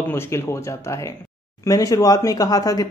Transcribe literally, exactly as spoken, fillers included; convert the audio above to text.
मुश्किल हो जाता है। मैंने शुरुआत में कहा था कि।